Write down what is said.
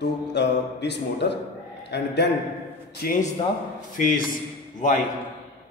to this motor and then change the phase Y.